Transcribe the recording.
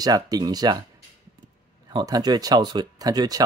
下顶一下，好，它就会翘出，它就会翘。